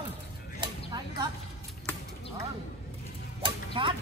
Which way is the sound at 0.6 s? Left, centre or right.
Centre.